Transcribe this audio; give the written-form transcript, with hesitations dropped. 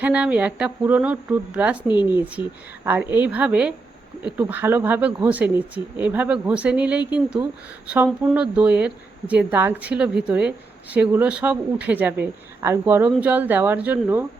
এখানে আমি একটা পুরনো টুথব্রাশ নিয়ে নিয়েছি আর এইভাবে একটু ভালোভাবে ঘষে নিচ্ছি। এইভাবে ঘষে নিলেই কিন্তু সম্পূর্ণ দইয়ের যে দাগ ছিল ভিতরে সেগুলো সব উঠে যাবে। আর গরম জল দেওয়ার জন্য।